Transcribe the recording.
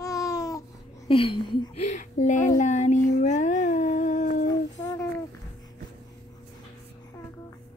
Leilani Rose.